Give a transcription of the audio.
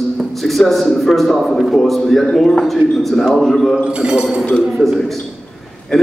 Success in the first half of the course with yet more achievements in algebra and particle physics. In